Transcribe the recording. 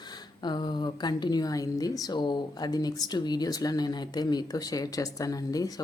Continue అయింది. So అది next వీడియోస్లో నేనైతే మీతో షేర్ చేస్తానండి. సో.